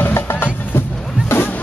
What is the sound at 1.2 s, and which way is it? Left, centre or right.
Music, left.